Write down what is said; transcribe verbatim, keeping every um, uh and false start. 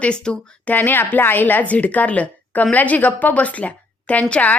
होतेस तू? त्याने आपल्या आईला झिडकारलं. कमलाजी गप्प बसल्या. त्यांच्या.